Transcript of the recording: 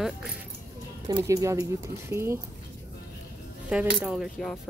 Let me give y'all the UPC. $7, y'all, for